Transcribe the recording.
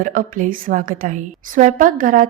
आपले स्वागत आहे. स्वयंपाकघरात.